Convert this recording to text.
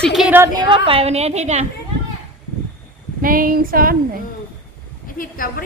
สิขี่รถนี่ว่าไปวันนี้อาทิตย์นะ แมงซ้อนเลย อาทิตย์กับ